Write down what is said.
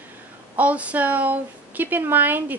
Also, keep in mind